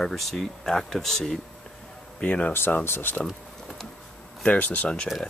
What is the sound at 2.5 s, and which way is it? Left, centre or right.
Speech, left.